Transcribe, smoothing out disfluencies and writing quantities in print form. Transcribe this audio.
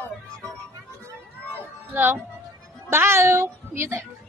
Hello. Bye. Music.